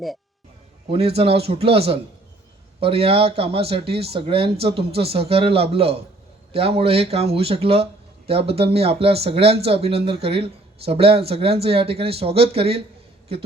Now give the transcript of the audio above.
कोणीचं नाव सुटलं असेल, पण या कामासाठी सगळ्यांचं तुमचं सहकार्य लाभलं, त्यामुळे हे काम होऊ शकलं. त्याबद्दल मी आपल्या सगळ्यांचं अभिनंदन करील, सगळ्यांचं या ठिकाणी स्वागत करील. की.